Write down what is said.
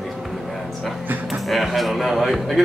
Makes me really mad. So yeah, I don't know. I get.